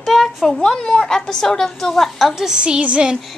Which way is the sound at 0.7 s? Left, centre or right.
Centre.